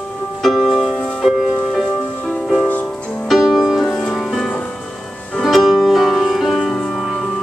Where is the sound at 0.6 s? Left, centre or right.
Centre.